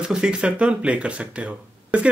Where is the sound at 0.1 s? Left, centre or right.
Centre.